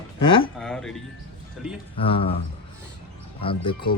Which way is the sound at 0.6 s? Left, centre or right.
Centre.